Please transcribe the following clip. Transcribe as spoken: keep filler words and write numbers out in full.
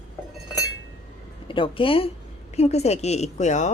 이렇게 핑크색이 있고요.